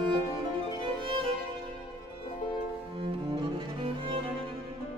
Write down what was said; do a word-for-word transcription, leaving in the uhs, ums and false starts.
(no speech)